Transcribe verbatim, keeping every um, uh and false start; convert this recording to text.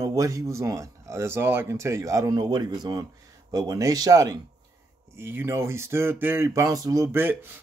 What he was on. That's all I can tell you. I don't know what he was on. But when they shot him, you know, he stood there, he bounced a little bit.